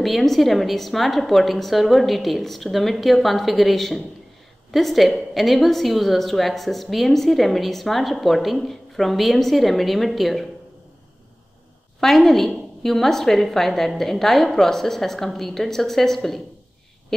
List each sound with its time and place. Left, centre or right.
0.0 s a woman's voice: centre
12.0 s a woman's voice: centre